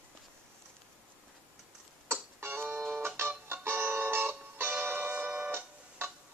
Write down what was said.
(no speech)